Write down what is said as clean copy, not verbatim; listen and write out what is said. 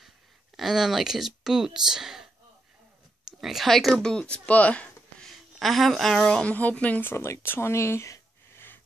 And then like his boots, like hiker boots, but I have Arrow. I'm hoping for like 20.